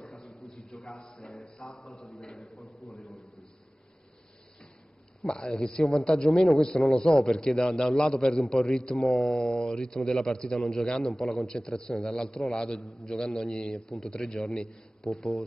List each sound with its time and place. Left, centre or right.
0.0 s a sound: centre
0.9 s speech: centre
1.8 s a man's voice: centre
5.2 s a man's voice: centre
13.7 s a man's voice: centre